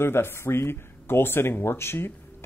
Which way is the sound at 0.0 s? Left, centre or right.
Left.